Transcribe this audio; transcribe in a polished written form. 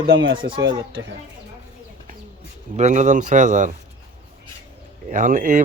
দাম আছে 6000 টাকা। ব্র্যান্ডের দাম 6000। এখন এই।